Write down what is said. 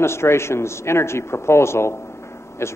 Administration's energy proposal is